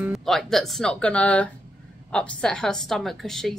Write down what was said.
Like, that's not gonna upset her stomach because she's